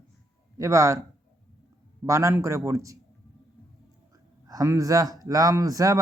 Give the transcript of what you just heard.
এবার বানান করে পড়ছি। হামজা লাম।